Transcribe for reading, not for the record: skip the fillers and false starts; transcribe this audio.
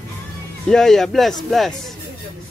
Yeah, yeah, bless, bless.